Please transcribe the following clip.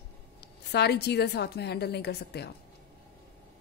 सारी चीजें साथ में हैंडल नहीं कर सकते आप।